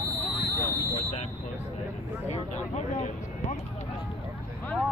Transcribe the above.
Or that close.